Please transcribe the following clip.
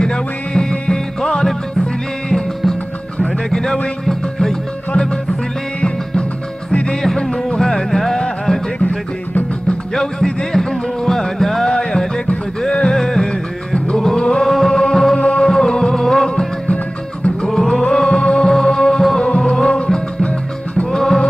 قناوي طالب السليم، أنا قناوي هي طالب السليم، سيدي حمو أنا لك خديم، يا وسيدي حمو أنا يا لك خديم.